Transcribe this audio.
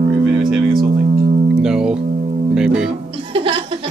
Were you videotaping this whole thing? No. Maybe.